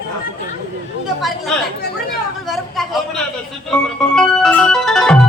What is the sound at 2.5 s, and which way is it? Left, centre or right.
Speech, centre.